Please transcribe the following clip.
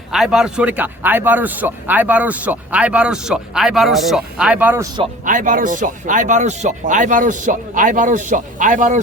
আয় 1200 টাকা, আয় 1200, আয় 1200, আয় 1200, আয় 1200, আয় 1200, আয় 1200, আয় 1200, আয় 1200, আয় 1200, আয় 1200।